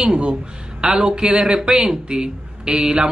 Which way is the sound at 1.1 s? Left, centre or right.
Centre.